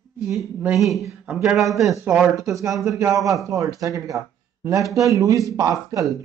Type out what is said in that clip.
नहीं, हम क्या डालते हैं? सॉल्ट। तो इसका आंसर क्या होगा? सॉल्ट, सेकंड का। नेक्स्ट है लुइस पास्कल।